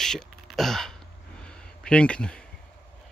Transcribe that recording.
Piękny.